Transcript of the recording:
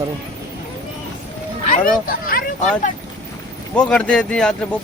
આજ બહુ ગર્દી હતી, યાત્રા બહુ.